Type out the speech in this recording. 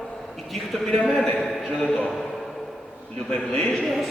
і ті, хто біля мене, жили добре. Люби ближнього.